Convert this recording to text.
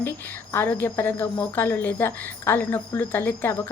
ఆరోగ్యపరంగా మోకాలు లేదా కాళ్ళ నొప్పులు తలెత్తే అవకాశం.